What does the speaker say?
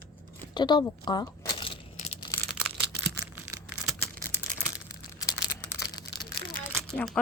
뜯어볼까요? 약간.